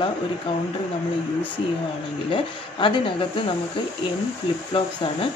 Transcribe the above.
ഒരു കൗണ്ടർ നമ്മൾ യൂസ് ചെയ്യുകയാണെങ്കിൽ അതിനകത്ത് നമുക്ക് N flip flops ആണ്.